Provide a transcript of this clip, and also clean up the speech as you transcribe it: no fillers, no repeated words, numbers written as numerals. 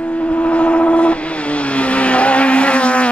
(no speech)